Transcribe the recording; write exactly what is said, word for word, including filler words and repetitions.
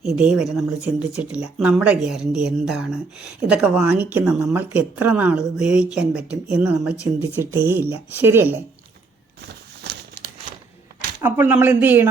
ഇതേവരെ നമ്മൾ ചിന്തിച്ചിട്ടില്ല. നമ്മുടെ ഗ്യാരണ്ടി എന്താണ്, ഇതൊക്കെ വാങ്ങിക്കുന്ന നമ്മൾക്ക് എത്ര നാൾ ഉപയോഗിക്കാൻ പറ്റും എന്ന് നമ്മൾ ചിന്തിച്ചിട്ടേയില്ല. ശരിയല്ലേ? അപ്പോൾ നമ്മൾ എന്ത് ചെയ്യണം?